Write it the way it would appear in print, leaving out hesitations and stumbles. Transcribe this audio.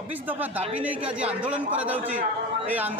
24 ଦଫା ଦାବି ନେଇକି ଆଜି ଆନ୍ଦୋଳନ କରାଯାଉଛି। এই।